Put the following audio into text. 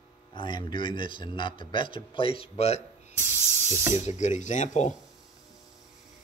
I am doing this in not the best of place, but this gives a good example.